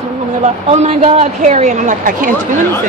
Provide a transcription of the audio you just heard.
They're like, oh my God, Carrie. And I'm like, I can't do anything.